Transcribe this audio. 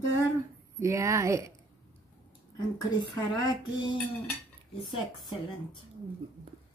Yeah. And kritharaki is excellent.